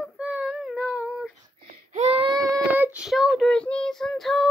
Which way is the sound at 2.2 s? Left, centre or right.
Right.